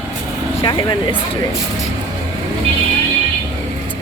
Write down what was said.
Saheban restaurant.